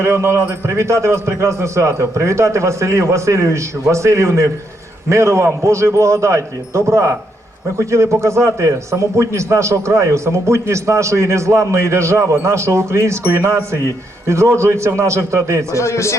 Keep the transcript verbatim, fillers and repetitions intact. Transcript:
Районної ради привітати вас з прекрасним святом, привітати Василів Васильович, Василівних, миру вам, Божої благодаті, добра. Ми хотіли показати самобутність нашого краю, самобутність нашої незламної держави, нашої української нації відроджується в наших традиціях. Бажаю всім.